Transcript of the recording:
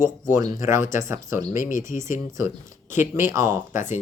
วกวน เราจะสับสนไม่มีที่สิ้นสุด คิดไม่ออกตัดสิน